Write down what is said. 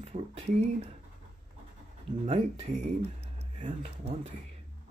14, 19, and 20.